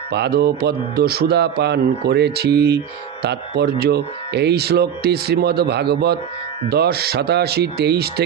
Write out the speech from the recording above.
পাদপদ্ম সুধা পান করেছি। তাৎপর্য: এই শ্লোকটি শ্রীমদ্ ভাগবত 10.87-23।